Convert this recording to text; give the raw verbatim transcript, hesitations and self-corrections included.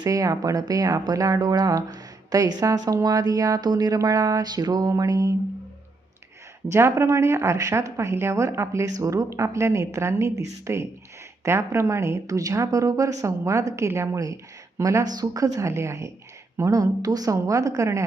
आपणपे आपला डोळा, तैसा संवादिया तू निर्मळा शिरोमणी. ज्याप्रमाणे आरशात पाहिल्यावर आपले स्वरूप आपल्या नेत्रांनी दिसते, त्याप्रमाणे तुझ्याबरोबर संवाद केल्यामुळे मला सुख झाले आहे. म्हणून तू संवाद करण्यात.